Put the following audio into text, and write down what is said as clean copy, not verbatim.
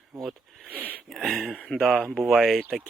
От. Да, буває і таке.